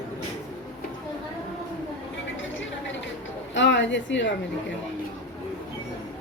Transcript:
ও, এই যে সিরো আমেরিকা।